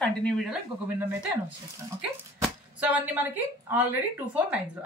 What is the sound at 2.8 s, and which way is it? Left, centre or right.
Speech, centre.